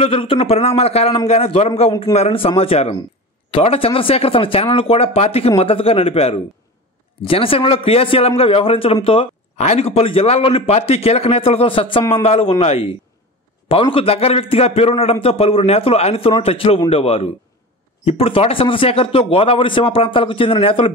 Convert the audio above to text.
జరుగుతున్న పరిణామాల కారణంగానే దూరంగా ఉంటున్నారని సమాచారం. తోట చంద్రశేఖర్ తన ఛానల్ను కూడా పార్టీకి మద్దతుగా నడిపారు. జనసేనలో క్రియాశీలంగా వ్యవహరించడంతో ఆయనకు పలు జిల్లాల్లోని పార్టీ కీలక నేతలతో సత్సంబంధాలు ఉన్నాయి. పవన్కు దగ్గర వ్యక్తిగా పేరుండడంతో పలువురు నేతలు ఆయనతోనూ టచ్లో ఉండేవారు. ఇప్పుడు తోట చంద్రశేఖర్తో గోదావరి సీమ ప్రాంతాలకు చెందిన నేతలు.